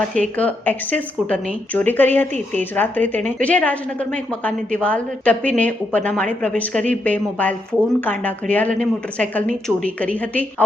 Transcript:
એક એક્સેસ સ્કૂટરની ચોરી કરી હતી. તે જ રાત્રે તેણે વિજયરાજનગરમાં એક મકાનની દિવાલ ટપીને ઉપરના માળે પ્રવેશ કરી બે મોબાઈલ ફોન, કાંડા ઘડિયાળ અને મોટરસાયકલની ચોરી કરી હતી. આ